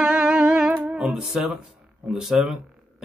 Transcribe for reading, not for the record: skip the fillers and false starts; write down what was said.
On the seventh.